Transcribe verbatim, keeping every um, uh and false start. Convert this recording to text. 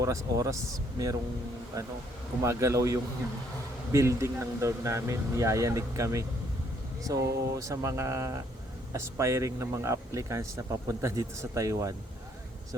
Oras-oras merong ano, gumagalaw yung building ng dorm namin, niyayanig kami. So sa mga aspiring na mga applicants na papunta dito sa Taiwan, so.